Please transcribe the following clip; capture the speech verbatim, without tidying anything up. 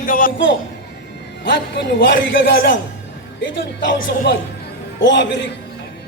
Gawa. Po. At kunwari gagalang, itong taon sa kuban o abirik.